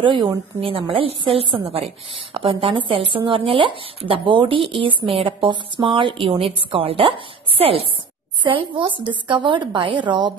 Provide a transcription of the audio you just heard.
യൂണിറ്റിനെ നമ്മൾ സെൽസ് എന്ന് പറയും. അപ്പൊ എന്താണ് സെൽസ് എന്ന് പറഞ്ഞാൽ? The body is made up of small units called cells. Cell was discovered by Robert.